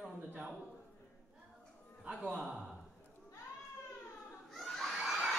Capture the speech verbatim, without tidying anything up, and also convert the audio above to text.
On the towel. Agua.